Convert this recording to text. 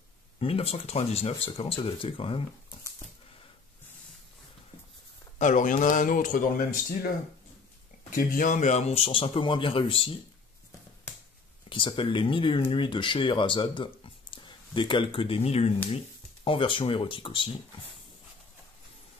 1999, ça commence à dater quand même. Alors, il y en a un autre dans le même style, qui est bien, mais à mon sens un peu moins bien réussi, qui s'appelle Les Mille et Une Nuits de Scheherazade, des calques des Mille et Une Nuits, en version érotique aussi.